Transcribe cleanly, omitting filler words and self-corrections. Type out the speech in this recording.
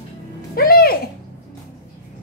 Dali!